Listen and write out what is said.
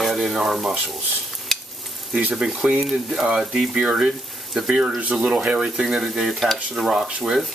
Add in our mussels. These have been cleaned and debearded. The beard is a little hairy thing that they attach to the rocks with.